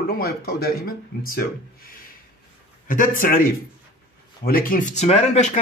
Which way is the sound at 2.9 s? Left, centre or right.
Left.